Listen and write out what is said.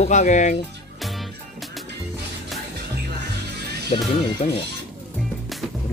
Buka, geng. Dari sini bukan ya?